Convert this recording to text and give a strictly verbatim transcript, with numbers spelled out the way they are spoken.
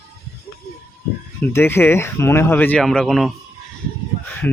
দেখে মনে হবে যে আমরা কোনো।